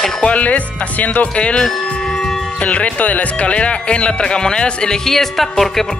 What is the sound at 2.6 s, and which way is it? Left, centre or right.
Speech, left.